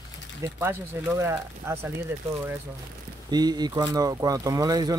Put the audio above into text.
Despacio se logra a salir de todo eso. Y cuando tomó la decisión